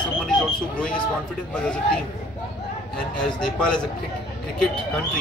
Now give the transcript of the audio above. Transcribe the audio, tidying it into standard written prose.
Someone is also growing his confidence, but as a team and as Nepal as a cricket country.